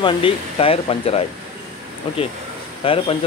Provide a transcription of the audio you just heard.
വണ്ടി tyre പഞ്ചറായി. Okay, tyre puncture.